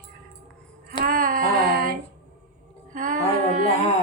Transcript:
Hi. Hi Babla, hi.